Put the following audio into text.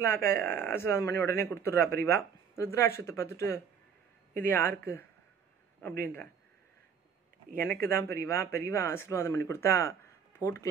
ஆசீர்வாதம் பண்ணி உடனே கொடுத்துட்றா பெரியவா. ருத்ராட்சத்தை பார்த்துட்டு இது யாருக்கு அப்படின்றா. எனக்கு தான் பெரியவா, பெரியவா ஆசீர்வாதம் பண்ணி கொடுத்தா போட்டுக்கலாம்.